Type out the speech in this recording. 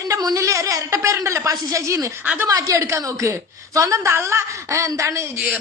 മുന്നിൽ ഒരു ഇരട്ടപ്പേരുണ്ടല്ലോ പശു ശശിന്ന്, അത് മാറ്റിയെടുക്കാൻ നോക്ക്. സ്വന്തം തള്ള എന്താണ്?